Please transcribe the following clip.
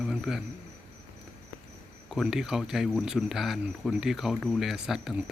เพื่อนๆ คนที่เขาใจบุญสุนทาน คนที่เขาดูแลสัตว์